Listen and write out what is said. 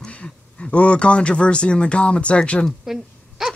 Oh, controversy in the comment section. When.